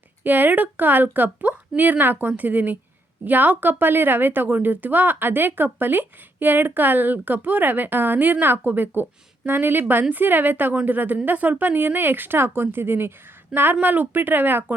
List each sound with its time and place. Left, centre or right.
0.3 s a woman's voice: right